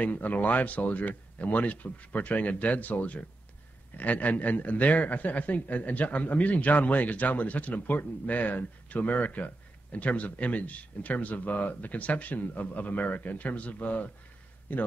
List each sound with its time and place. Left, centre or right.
0.0 s a man's voice: left